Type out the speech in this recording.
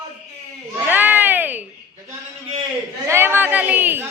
ಜೈ. ಗಜಾನನಿಗೆ ಜಯವಾಗಲಿ.